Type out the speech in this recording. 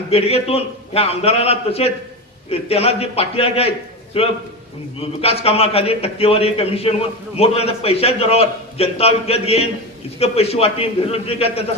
बेडगेतून ह्या आमदाराला तसेच त्यांना जे पाठीराखे आहेत सगळं विकास कामाखाली टक्केवारी कमिशनवर मोठ्या पैशाच्या जोरावर जनता विकत घेईन, इतकं पैसे वाटीन, घरून जे काय त्यांचा.